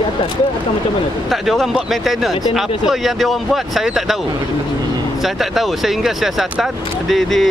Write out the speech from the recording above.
Atas ke atau macam mana tu? Tak, dia orang buat maintenance. Apa yang dia orang buat saya tak tahu. Saya tak tahu sehingga siasatan di